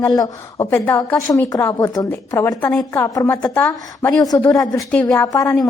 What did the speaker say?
రంగంలో ఓ పెద్ద అవకాశం మీకు రాబోతుంది. ప్రవర్తన యొక్క అప్రమత్తత మరియు సుదూర దృష్టి వ్యాపారాన్ని.